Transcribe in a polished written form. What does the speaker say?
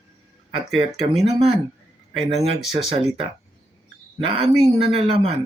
At kaya't kami naman ay nangagsasalita na aming nalalaman.